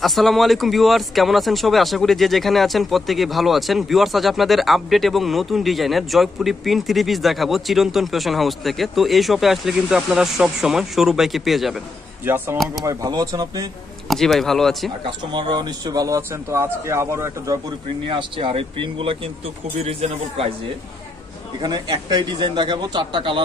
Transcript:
আসসালামু আলাইকুম ভিউয়ার্স, কেমন আছেন সবাই? আশা করি যে যেখানে আছেন প্রত্যেকেই ভালো আছেন। ভিউয়ার্স, আজ আপনাদের আপডেট এবং নতুন ডিজাইনের জয়পুরি print three piece দেখাবো চিরন্তন ফ্যাশন হাউস থেকে। তো এই শপে আসলে কিন্তু আপনারা সব সময় সৌরভ ভাইকে পেয়ে যাবেন। জি আসসালামু আলাইকুম ভাই, ভালো আছেন আপনি? জি ভাই, ভালো আছি। আর কাস্টমাররাও নিশ্চয়ই ভালো আছেন। তো আজকে আবারও একটা জয়পুরি প্রিন্ট নিয়ে আসছি, আর এই প্রিন্টগুলো কিন্তু খুবই রিজনেবল প্রাইসে। এখানে একটাই ডিজাইন দেখাবো, চারটা কালার।